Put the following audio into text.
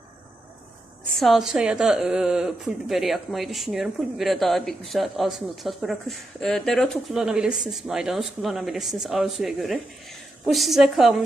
Salça ya da pul biberi yakmayı düşünüyorum. Pul bibere daha bir güzel ağzında tat bırakır. Dereotu kullanabilirsiniz, maydanoz kullanabilirsiniz arzuya göre. Bu size kalmış.